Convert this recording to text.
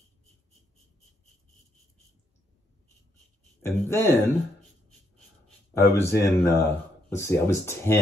And then I was in, let's see, I was 10.